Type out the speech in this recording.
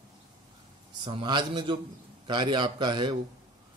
समाज में जो कार्य आपका है वो।